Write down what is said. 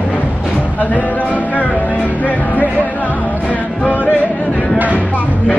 A little girl and picked it up and put it in her pocket.